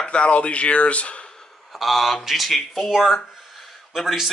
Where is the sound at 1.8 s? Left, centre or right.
Centre.